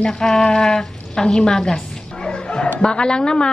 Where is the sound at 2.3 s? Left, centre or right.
Left.